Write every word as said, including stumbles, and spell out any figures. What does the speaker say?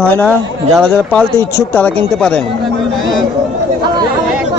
হয় না। যারা যারা পালতে ইচ্ছুক তারা কিনতে পারেন।